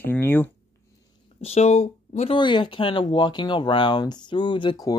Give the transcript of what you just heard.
Continue. So, Midoriya kind of walking around through the